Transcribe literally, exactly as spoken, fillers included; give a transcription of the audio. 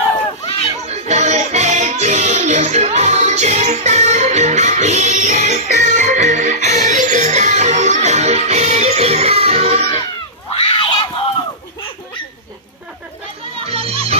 Dois dedinhos, onde estão? Aqui estão. Eles se saúdam, eles se saúdam.